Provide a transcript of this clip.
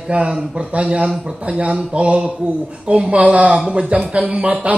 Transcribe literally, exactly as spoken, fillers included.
Kan pertanyaan-pertanyaan tololku, kau malah memejamkan mata.